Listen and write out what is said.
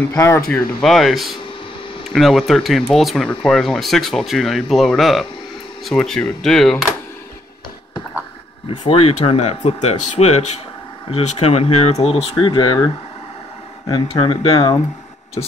Power to your device, you know, with 13 volts when it requires only 6 volts, you know, you blow it up. So what you would do before you flip that switch, is just come in here with a little screwdriver and turn it down to